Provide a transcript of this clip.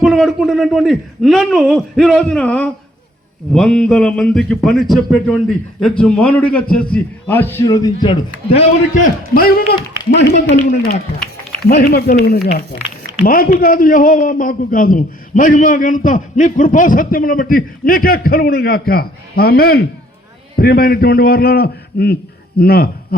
కడుక్కుంటున్నటువంటి నన్ను ఈ రోజున వందల మందికి పని చెప్పేటువంటి యజమానుడిగా చేసి ఆశీర్వదించాడు. దేవునికే మహిమ మహిమ కలుగును గాక, మహిమ కలుగును గాక. మాకు కాదు యెహోవా, మాకు కాదు, మహిమ ఘనత మీ కృపా సత్యములను బట్టి మీకే కలుగును గాక. ఆమేన్. ప్రియమైనటువంటి వారు, నా.